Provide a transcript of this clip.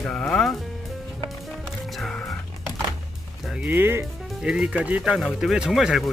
자, 여기 LED까지 딱 나오기 때문에 정말 잘 보여요.